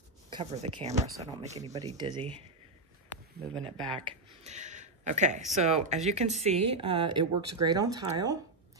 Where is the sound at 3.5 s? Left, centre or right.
Centre.